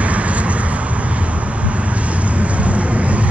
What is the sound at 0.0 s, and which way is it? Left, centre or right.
Vehicle, right.